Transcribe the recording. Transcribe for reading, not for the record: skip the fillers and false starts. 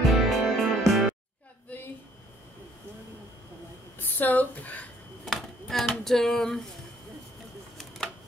Got the soap and.